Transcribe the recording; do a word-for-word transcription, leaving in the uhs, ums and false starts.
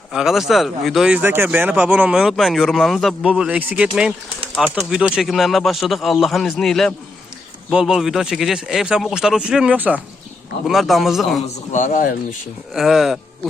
Arkadaşlar, videoyu izlerken beğenip abone olmayı unutmayın. Yorumlarınızı da bol bol eksik etmeyin. Artık video çekimlerine başladık. Allah'ın izniyle bol bol video çekeceğiz. Eyüp, sen bu kuşları uçuruyor musun yoksa? Bunlar damızlık mı? Damızlıkları ayırmışım. He.